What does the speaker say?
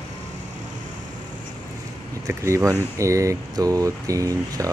ये तकरीबन 1 2 3 4।